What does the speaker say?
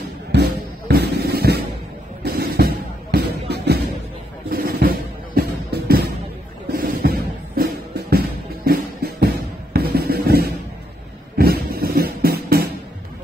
(no speech)